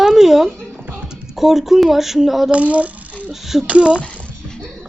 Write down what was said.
Alamıyorum. Korkum var. Şimdi adamlar sıkıyor.